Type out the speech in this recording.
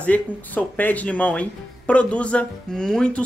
Fazer com que o seu pé de limão aí produza muito.